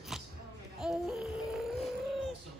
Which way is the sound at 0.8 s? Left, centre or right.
Centre.